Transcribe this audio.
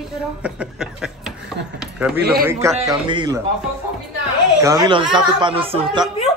Camila, vem cá, Camila. Camila, onde está tu pra não surtar?